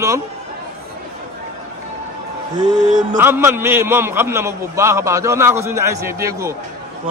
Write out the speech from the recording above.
Noonu. Am man mii moom xam na ma bu baax a baax, jox naa ko suñu ay see déggoo.